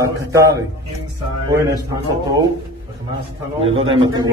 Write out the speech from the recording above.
הקטרי. פה הנה יש פה קצת אור. אני לא יודע אם אתם